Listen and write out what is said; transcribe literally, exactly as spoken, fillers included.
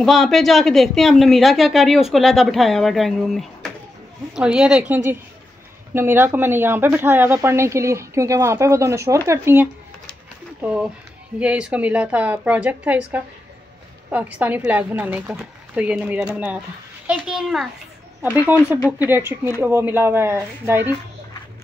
वहाँ पे जाके देखते हैं अब नमीरा क्या कर रही है, उसको अलहदा बिठाया हुआ ड्राइंग रूम में। और ये देखें जी, नमीरा को मैंने यहाँ पे बिठाया हुआ पढ़ने के लिए, क्योंकि वहाँ पे वो दोनों शोर करती हैं। तो ये इसको मिला था, प्रोजेक्ट था इसका पाकिस्तानी फ्लैग बनाने का, तो ये नमीरा ने बनाया था। Eighteen marks. अभी कौन से बुक की डेट शीट मिली, वो मिला हुआ है डायरी?